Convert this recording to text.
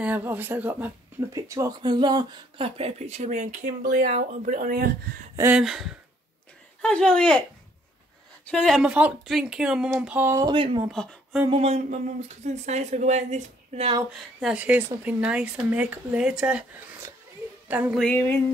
I've obviously got my picture wall coming along. Got to put a picture of me and Kimberly out and put it on here. That's really it. It's really it. I'm about drinking on Mum and Paul. I mean Mum and Paul. My mum and my mum's cousin tonight, so I go wearing this now. Now I change something nice and make up later. Dangly earrings.